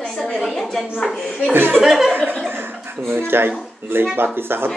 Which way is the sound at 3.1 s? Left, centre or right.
Right.